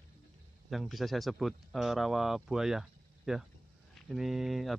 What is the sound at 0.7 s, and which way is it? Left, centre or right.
Speech, centre.